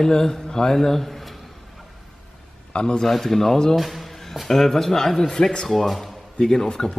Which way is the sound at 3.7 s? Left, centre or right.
Centre.